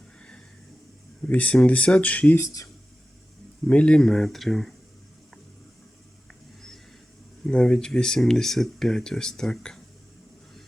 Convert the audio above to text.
86 міліметрів. Навіть 85, ось так.